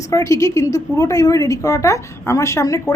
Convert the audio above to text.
করে ঠিকই, কিন্তু পুরোটা এইভাবে রেডি করাটা আমার সামনে করে।